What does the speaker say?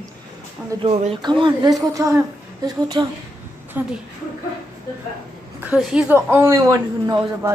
On the door over there. Come on, let's go tell him. Let's go tell Santi. Because he's the only one who knows about.